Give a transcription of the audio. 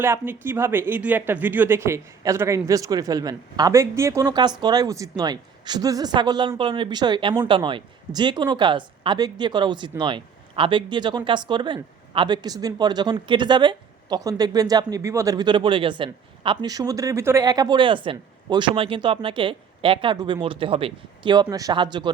আপনি কিভাবে এই দুই একটা ভিডিও দেখে এত টাকা ইনভেস্ট করে ফেলবেন? আবেগ দিয়ে কোনো কাজ করাই উচিত নয়। শুধু যে ছাগল লালন পালনের বিষয় এমনটা নয়, যে কোনো কাজ আবেগ দিয়ে করা উচিত নয়। আবেগ দিয়ে যখন কাজ করবেন, আবেগ কিছুদিন পরে যখন কেটে যাবে, তখন দেখবেন যে আপনি বিপদের ভিতরে পড়ে গেছেন, আপনি সমুদ্রের ভিতরে একা পড়ে আছেন। ওই সময় কিন্তু আপনাকে একা ডুবে মরতে হবে, কেউ আপনার সাহায্য করবে।